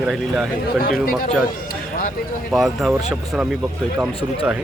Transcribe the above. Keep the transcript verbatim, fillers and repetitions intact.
राहिलेलं आहे कंटिन्यू. मागच्या पाच दहा वर्षापासून आम्ही बघतोय, काम सुरूच आहे.